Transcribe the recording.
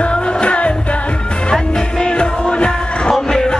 แกล้งกันอันนี้ไม่รู้นะผมไม่